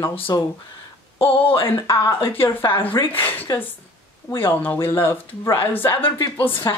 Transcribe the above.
Also oh and ah at your fabric, because we all know we love to browse other people's